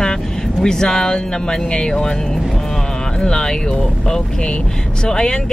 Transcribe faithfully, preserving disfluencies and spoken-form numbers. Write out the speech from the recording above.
Rizal naman ngayon. Uh, ang layo. Okay. So, ayan.